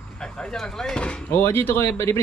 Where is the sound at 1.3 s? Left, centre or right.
Left.